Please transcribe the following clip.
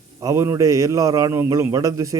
அவனுடைய எல்லா இராணுவங்களும் வடதிசை.